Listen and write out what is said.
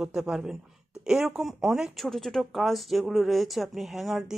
করতে পারবেন। এরকম অনেক ছোট ছোট কাজ যেগুলো রয়েছে আপনি হ্যাঙ্গার দিয়ে।